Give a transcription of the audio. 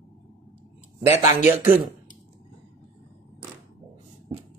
ได้ตังค์เยอะขึ้น